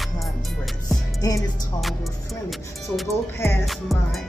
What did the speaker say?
Congress, and it's toddler friendly. So go past my